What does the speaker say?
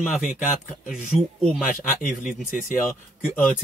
24, jou omaj a Evelyne Sincère ke.